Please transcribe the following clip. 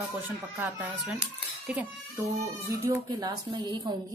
Question पक्का आता है स्टूडेंट, ठीक है। तो वीडियो के लास्ट में यही कहूंगी।